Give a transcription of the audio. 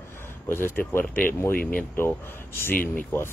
pues este fuerte movimiento sísmico.